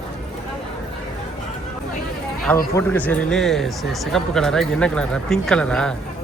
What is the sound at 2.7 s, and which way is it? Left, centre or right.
Speech, centre.